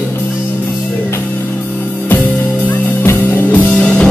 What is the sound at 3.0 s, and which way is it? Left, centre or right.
Music, left.